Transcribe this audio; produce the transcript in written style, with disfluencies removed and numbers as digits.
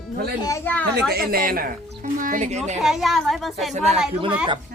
ถ้าเล่น แพ้ย่า ถ้าเล่นกับเอ็นแนนอ่ะ ทำไม ถ้าเล่นกับเอ็นแนน หนูแพ้ย่า100%เพราะอะไรรู้ไหม คือไม่ต้องกลับ